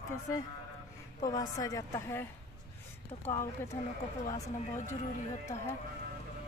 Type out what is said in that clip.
कैसे पवासा जाता है। तो काऊ के थनों को पवासना बहुत ज़रूरी होता है।